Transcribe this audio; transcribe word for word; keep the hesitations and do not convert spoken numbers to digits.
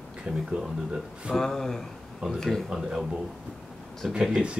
Chemical onto the foot, Ah, okay. onto the on the elbow. The So maybe.